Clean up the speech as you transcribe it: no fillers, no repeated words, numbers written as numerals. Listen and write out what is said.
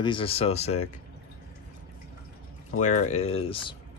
These are so sick. Where is...